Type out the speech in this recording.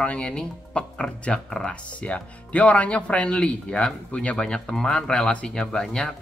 Orangnya ini pekerja keras ya. Dia orangnya friendly ya, punya banyak teman, relasinya banyak.